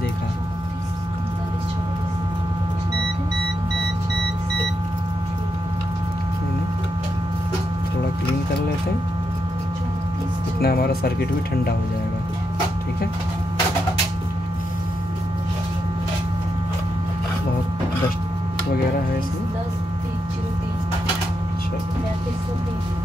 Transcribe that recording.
देखा। थोड़ा क्लीन कर लेते हैं, इतना हमारा सर्किट भी ठंडा हो जाएगा। ठीक है, बहुत डस्ट वगैरह है इसमें। चलो।